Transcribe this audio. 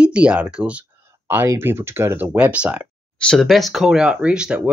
The articles, I need people to go to the website. So the best cold outreach that